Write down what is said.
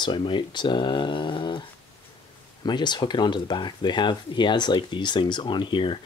So I might just hook it onto the back. He has like these things on here.